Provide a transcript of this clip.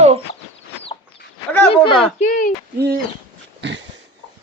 আগে বউটা। কি? ই।